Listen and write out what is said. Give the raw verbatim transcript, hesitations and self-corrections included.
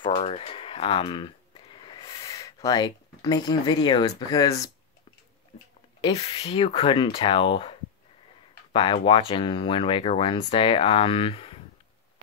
For, um, like, making videos, because if you couldn't tell by watching Wind Waker Wednesday, um,